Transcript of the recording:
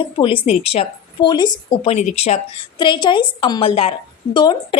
Police निरीक्षक, police उपनिरीक्षक, 43 अंमलदार, 2.